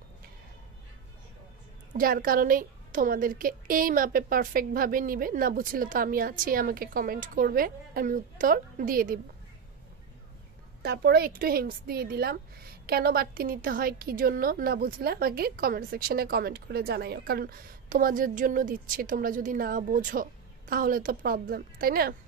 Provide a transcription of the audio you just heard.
যার কারণেই তোমাদেরকে এই মাপে পারফেক্টভাবে নিবে। না বুঝলে তো আমি আছি, আমাকে কমেন্ট করবে, আমি উত্তর দিয়ে দিব। তারপরে একটু হিংস দিয়ে দিলাম, কেন বাড়তি নিতে হয় কি জন্য না বুঝলে আমাকে কমেন্ট সেকশনে কমেন্ট করে জানাইও, কারণ তোমাদের জন্য দিচ্ছি, তোমরা যদি না বোঝো তাহলে তো প্রবলেম, তাই না?